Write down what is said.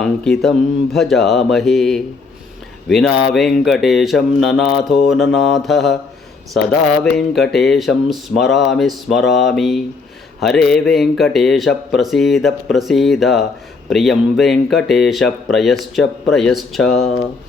అంకితం భజామహే. వినా వెంకటేశం ననాథో ననాథః సదా వెంకటేశం స్మరామి స్మరామి. హరే వెంకటేశ ప్రసీద ప్రసీద ప్రియం వెంకటేశ ప్రయశ్చ ప్రయశ్చ.